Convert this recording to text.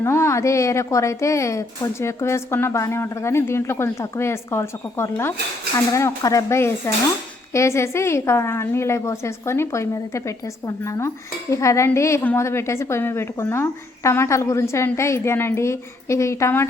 అదే ఏరే కూర అయితే కొంచెం ఎక్కువ వేసుకున్నా బాగానే ఉంటుంది, కానీ దీంట్లో కొంచెం తక్కువ వేసుకోవాలి చుక్కకూరలో. అందుకని ఒక్క రెబ్బ వేసాను. వేసేసి ఇక నీళ్ళు అవి పోసేసుకొని పొయ్యి మీద అయితే పెట్టేసుకుంటున్నాను. ఇక అదండి, ఇక మూత పెట్టేసి పొయ్యి మీద పెట్టుకుందాం. టమాటాల గురించి అంటే ఇదేనండి. ఇక ఈ టమాటా.